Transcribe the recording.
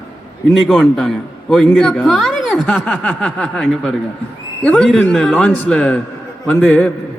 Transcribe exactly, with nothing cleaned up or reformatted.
இன்னைக்கும் வந்துட்டாங்க. ஓ, இங்க இருக்கா? பாருங்க. இங்க பாருங்க. எவ்வளவு வீரன் லான்ச்ல வந்து.